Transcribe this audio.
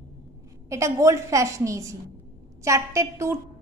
এটা gold flash নিয়েছি, 4টে 2।